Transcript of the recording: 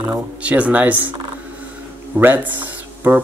You know, she has a nice red, purple.